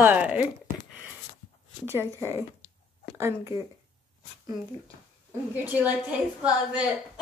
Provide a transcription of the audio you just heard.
JK. I'm good. I'm good. I'm Gucci like Tay's Closet.